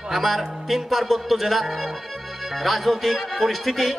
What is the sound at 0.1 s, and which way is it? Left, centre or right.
Speech, centre.